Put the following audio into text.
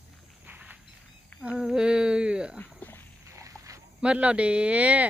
เออหมดแล้วเด้